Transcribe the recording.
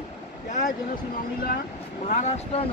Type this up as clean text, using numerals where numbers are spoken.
त्या जनसुनावणीला महाराष्ट्र.